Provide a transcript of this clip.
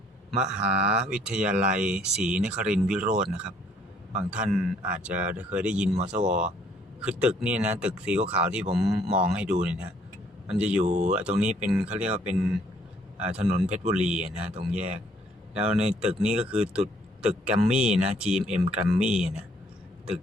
มหาวิทยาลัยศรีนครินทรวิโรฒนะครับ บางท่านอาจจะเคยได้ยินมศว คือตึกนี่นะตึกสีขาวๆที่ผมมองให้ดูเนี่ยนะ มันจะอยู่ตรงนี้เป็นเขาเรียกว่าเป็น ถนนเพชรบุรีนะตรงแยก แล้วในตึกนี้ก็คือตึกแกรมมี่นะ GMM แกรมมี่นะ ตึก